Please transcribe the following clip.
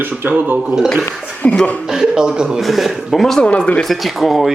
Щоб тягло до алкоголю. Алкоголь. Бо можливо нас дивляться ті, кого.